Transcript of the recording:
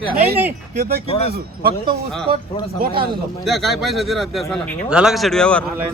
नाही नाही, ते तर किती फक्त उसपट. द्या, काय पैसा दिला द्या, चला. झाला का शेट व्यवहार?